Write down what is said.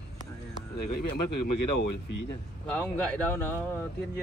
Để gãy mẹ mất mấy cái đầu phí nhỉ. Không gậy đâu, nó thiên nhiên.